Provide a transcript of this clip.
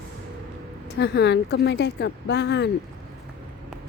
ทหารก็ไม่ได้กลับบ้าน